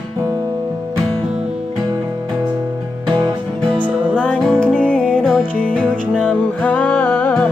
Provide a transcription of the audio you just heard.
ស្រឡាញ់គ្នាដូចជាយូរឆ្នាំហើយ។